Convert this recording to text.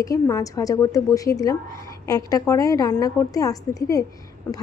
মাছ ভাজা করতে বসিয়ে দিলাম। একটা কড়াইয়ে রান্না করতে আস্তে ধীরে।